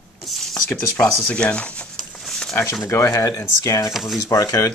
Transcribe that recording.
Skip this process again. Actually, I'm going to go ahead and scan a couple of these barcodes.